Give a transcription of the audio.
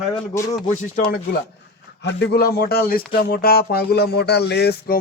সাহিওয়াল গরুর বৈশিষ্ট্য অনেকগুলা, হাড্ডিগুলা মোটা, লেজটা মোটা, পাগুলা মোটা, লেজ কম।